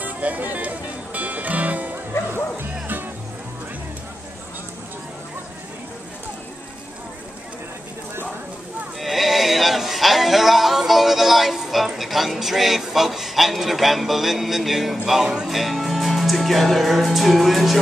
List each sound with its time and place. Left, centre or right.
0.0 s music: right
9.0 s a sound: centre
15.0 s music: centre
15.4 s speech: centre